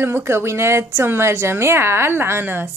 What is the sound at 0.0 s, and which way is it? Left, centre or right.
A woman's voice, right.